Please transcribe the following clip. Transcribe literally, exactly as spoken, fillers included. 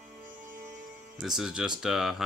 This is just a